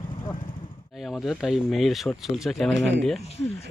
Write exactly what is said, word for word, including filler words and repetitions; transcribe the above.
তাই আমাদের তাই মেয়ের শট চলছে ক্যামেরাম্যান দিয়ে।